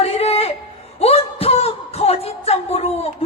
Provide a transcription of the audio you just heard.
거리를 온통 거짓 정보로.